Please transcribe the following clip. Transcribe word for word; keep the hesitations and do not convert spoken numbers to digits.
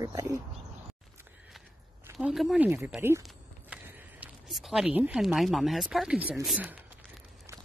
Everybody. Well, good morning, everybody. It's Claudine, and my mom has Parkinson's.